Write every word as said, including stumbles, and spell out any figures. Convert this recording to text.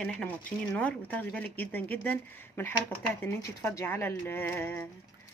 ان إحنا موطيين النار، وتاخدي بالك جدا جدا من الحركة بتاعت ان انت تفضي على.